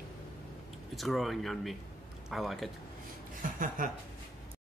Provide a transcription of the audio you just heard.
It's growing on me. I like it.